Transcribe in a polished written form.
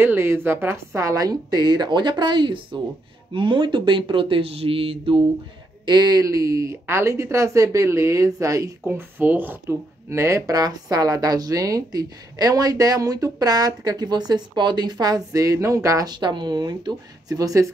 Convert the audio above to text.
Beleza para a sala inteira. Olha para isso. Muito bem protegido. Ele, além de trazer beleza e conforto, né, para a sala da gente, é uma ideia muito prática que vocês podem fazer, não gasta muito. Se vocês